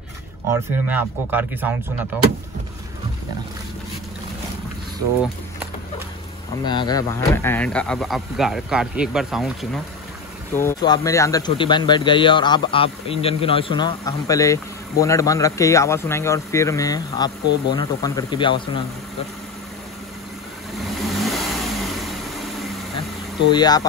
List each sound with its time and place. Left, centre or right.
0.5 s speech: centre
6.6 s speech: centre
10.5 s speech: centre
21.0 s vehicle: centre
23.5 s speech: centre